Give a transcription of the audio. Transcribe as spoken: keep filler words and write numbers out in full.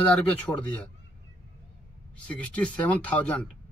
हजार रुपया छोड़ दिया, sixty seven thousand.